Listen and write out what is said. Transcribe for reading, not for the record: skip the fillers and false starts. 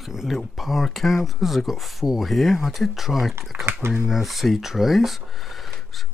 Little pyracanthas, I've got 4 here. I did try a couple in the seed trays.